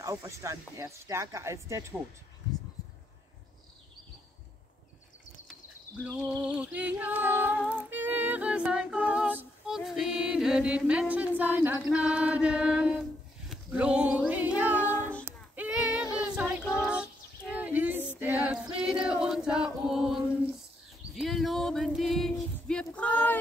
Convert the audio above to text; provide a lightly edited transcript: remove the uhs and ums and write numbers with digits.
Auferstanden, er ist stärker als der Tod. Gloria, Ehre sei Gott und Friede den Menschen seiner Gnade. Gloria, Ehre sei Gott, er ist der Friede unter uns. Wir loben dich, wir preisen.